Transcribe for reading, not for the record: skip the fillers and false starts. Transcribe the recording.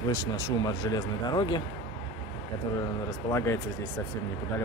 Слышно шум от железной дороги, которая располагается здесь совсем неподалеку.